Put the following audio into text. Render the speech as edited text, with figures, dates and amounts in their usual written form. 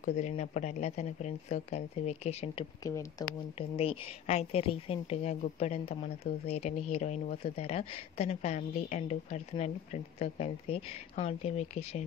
కుదిరినప్పుడల్లా తన ఫ్రెండ్స్తో కలిసి వెకేషన్ ట్రిప్కి వెళ్తూ ఉంటుంది. అయితే రీసెంట్గా గుప్పెడంత మనసు సీరియల్ హీరోయిన్ వసుధర తన family and personal ఫ్రెండ్స్తో కలిసి హాలిడే వెకేషన్.